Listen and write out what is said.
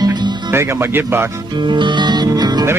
Take out my get box. Let me